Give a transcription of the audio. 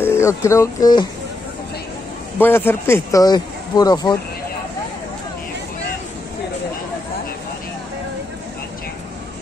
Yo creo que voy a hacer pisto, puro foto.